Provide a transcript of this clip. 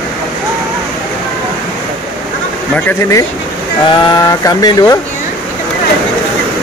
Makan sini. Kambing dua.